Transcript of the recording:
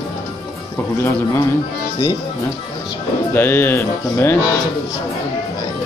Para convidar os irmãos, hein? Sim. Né? Daí também.